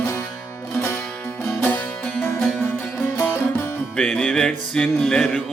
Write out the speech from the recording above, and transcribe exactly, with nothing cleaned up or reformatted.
Beni versinler.